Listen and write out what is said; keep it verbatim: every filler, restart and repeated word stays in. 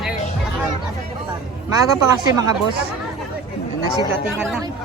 Maaga pa kasi mga boss. Nasidatingan na.